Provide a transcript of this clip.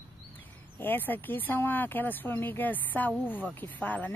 Essa aqui são aquelas formigas saúva que fala, né?